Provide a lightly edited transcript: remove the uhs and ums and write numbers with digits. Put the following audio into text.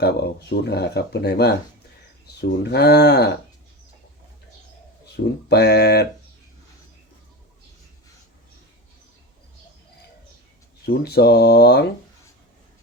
กลับเอา05ครับเพิ่นให้มา05 08 02